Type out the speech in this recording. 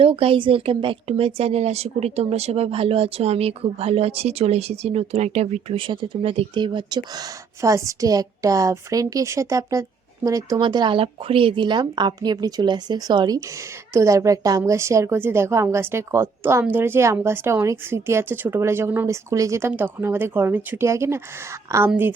Hello guys, welcome back to my channel. আশা করি তোমরা সবাই ভালো আছো, আমি খুব ভালো আছি। চলে এসেছি নতুন একটা ভিডিওর সাথে। তোমরা দেখতেই পাচ্ছ ফার্স্টে একটা ফ্রেন্ডের সাথে আপনার মানে তোমাদের আলাপ করিয়ে দিলাম, আপনি আপনি চলে আসছে, সরি। তো তারপর একটা আম গাছ শেয়ার করছি। দেখো আম গাছটায় কত আম ধরেছে। আম গাছটা অনেক স্মৃতি আছে। ছোটোবেলায় যখন আমরা স্কুলে যেতাম তখন আমাদের গরমের ছুটি আগে না আম দিত।